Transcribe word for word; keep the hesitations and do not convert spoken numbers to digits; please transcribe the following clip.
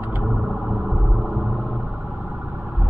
(no speech)